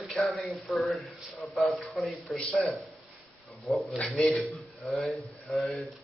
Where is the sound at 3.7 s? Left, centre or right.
Centre.